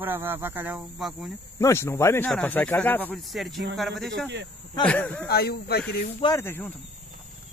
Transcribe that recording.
Avacalhar o bagulho. Não, a gente não vai, né? A gente vai passar e cagar. O bagulho certinho, o cara vai deixar. Aí vai querer o guarda junto.